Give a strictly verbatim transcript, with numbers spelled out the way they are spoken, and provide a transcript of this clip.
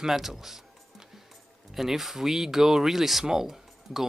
Metals. And if we go really small, go